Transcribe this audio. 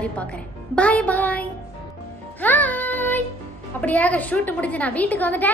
பார்க்குறேன். பாய் பாய். ஹாய். அப்படியாக ஷூட் முடிஞ்சு நான் வீட்டுக்கு வந்துட்டேன்.